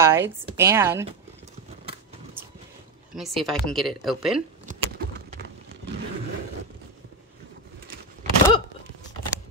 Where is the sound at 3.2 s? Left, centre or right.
Centre.